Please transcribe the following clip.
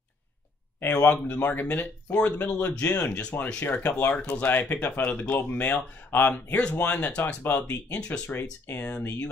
Hey, welcome to the Market Minute for the middle of June. Just want to share a couple articles I picked up out of the Globe and Mail. Here's one that talks about the interest rates in the